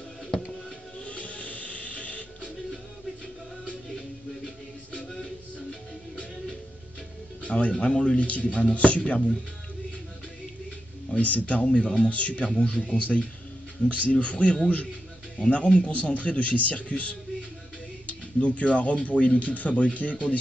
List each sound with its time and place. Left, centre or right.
1.0 s music: left
5.0 s music: centre
7.4 s speech: left
11.1 s speech: left
14.2 s speech: left